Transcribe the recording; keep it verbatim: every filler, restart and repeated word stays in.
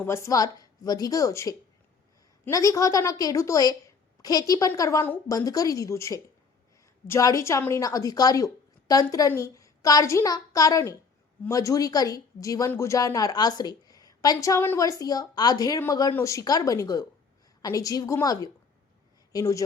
વસવાટ વધી ગયો છે. નદી ખાતાના ખેડૂતોએ ખેતી પણ કરવાનું બંધ કરી દીધું છે. જાડી ચામડીના અધિકારીઓ તંત્રની કાળજીના કારણે મજૂરી કરી જીવન ગુજારનાર આશરે પંચાવન વર્ષીય આધેડ મગરનો શિકાર બની ગયો અને જીવ ગુમાવ્યો. એનું.